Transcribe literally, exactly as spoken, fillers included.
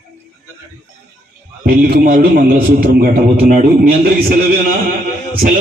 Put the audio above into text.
పెళ్లి కుమారుడు మంగళసూత్రం కట్టబోతున్నాడు. మీ అందరికి సెలవేనా? సెలవు.